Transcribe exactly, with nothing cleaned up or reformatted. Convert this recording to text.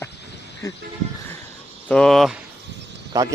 તો. કાકી.